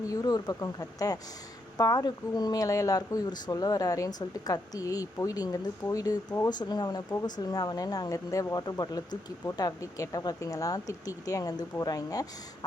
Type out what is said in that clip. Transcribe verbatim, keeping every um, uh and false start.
இவரு ஒரு பக்கம் கத்த, பாருக்கு உண்மையில எல்லாருக்கும் இவர் சொல்ல வராரேன்னு சொல்லிட்டு கத்தி, ஏய் போயிடு இங்கேருந்து போயிடு, போக சொல்லுங்க அவனை, போக சொல்லுங்க அவனைன்னு அங்கேருந்து வாட்டர் பாட்டிலை தூக்கி போட்டு அப்படியே கெட்ட பார்த்தீங்களா திட்டிக்கிட்டே அங்கேருந்து போகிறாங்க.